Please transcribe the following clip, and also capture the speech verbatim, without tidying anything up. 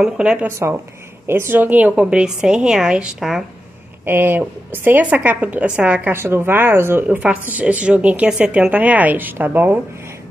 Né, pessoal? Esse joguinho eu cobrei cem reais, tá? É, sem essa capa, essa caixa do vaso, eu faço esse joguinho aqui a setenta reais, tá bom?